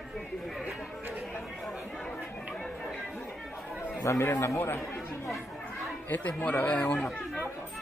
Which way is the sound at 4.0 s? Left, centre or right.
Left.